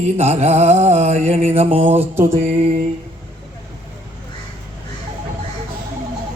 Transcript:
നാരായണി നമോസ്തുതേ.